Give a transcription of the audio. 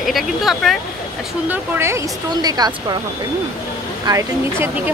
এটা কিন্তু আপনার সুন্দর করে স্টোন দিয়ে কাজ করা হবে। আর এটা নিচের দিকে।